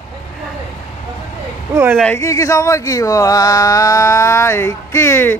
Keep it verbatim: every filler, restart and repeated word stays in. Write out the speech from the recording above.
Wah, lah iki iki sapa iki? Wah, iki.